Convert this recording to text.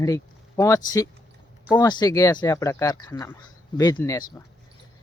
પહોંચી પહોંચી ગયા છે આપણા કારખાનામાં, બિઝનેસમાં.